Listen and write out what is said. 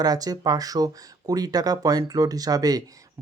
আছে 520 টাকা point load হিসাবে।